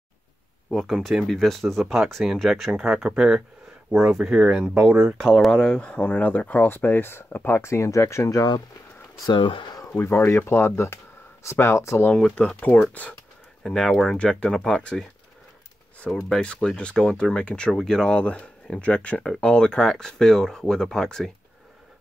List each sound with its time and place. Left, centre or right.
0.7 s speech: centre
2.7 s speech: centre
5.1 s speech: centre
5.5 s speech: centre; by 8.4 s left
9.8 s speech: left
12.5 s speech: left
13.6 s speech: centre
16.3 s speech: centre